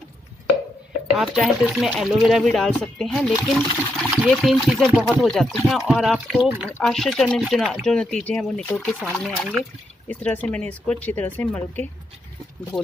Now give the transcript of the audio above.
आप चाहें तो इसमें एलोवेरा भी डाल सकते हैं, लेकिन ये तीन चीज़ें बहुत हो जाती हैं और आपको आश्चर्यजनक जो नतीजे हैं वो निकल के सामने आएंगे। इस तरह से मैंने इसको अच्छी तरह से मल के धो।